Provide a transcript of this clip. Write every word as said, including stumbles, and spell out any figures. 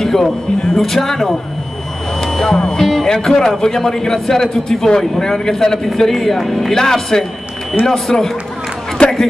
Luciano. E ancora vogliamo ringraziare tutti voi, vogliamo ringraziare la pizzeria, i Larsen, il nostro tecnico.